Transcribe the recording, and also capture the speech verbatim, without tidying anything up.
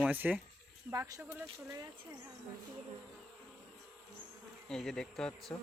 মাছি। বাক্সগুলো চলে গেছে আর মাছিগুলো। এই যে দেখতে পাচ্ছ।